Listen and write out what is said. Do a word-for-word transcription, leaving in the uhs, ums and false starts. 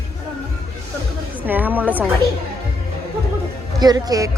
സ്നേഹമുള്ള ചങ്ങ. ഈ ഒരു കേക്ക്.